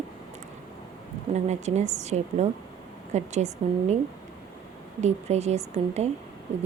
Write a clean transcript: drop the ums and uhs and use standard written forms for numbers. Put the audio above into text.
మనకు నచ్చిన షేప్లో కట్ చేసుకుని డీప్ ఫ్రై చేసుకుంటే ఇది.